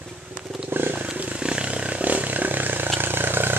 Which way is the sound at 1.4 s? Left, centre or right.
Centre.